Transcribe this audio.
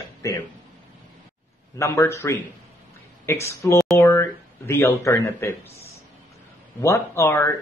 Number 3, explore the alternatives. What are